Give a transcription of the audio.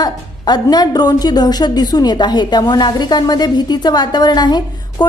अज्ञात ड्रोनची दहशत दिसून येत आहे. त्यामुळे नागरिकांमध्ये भीतीचं वातावरण आहे.